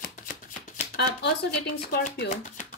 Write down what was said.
I'm also getting Scorpio.